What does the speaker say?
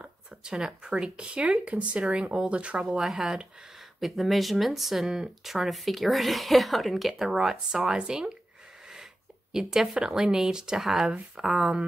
That turned out pretty cute considering all the trouble I had with the measurements and trying to figure it out and get the right sizing. You definitely need to have